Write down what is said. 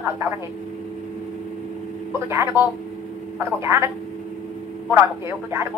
Hận tạo ra nghiệp. Tôi trả cho cô mà tôi còn trả đến cô đòi 1 triệu, tôi trả cho cô.